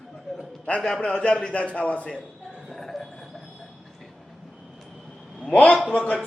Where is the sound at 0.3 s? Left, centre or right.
Centre.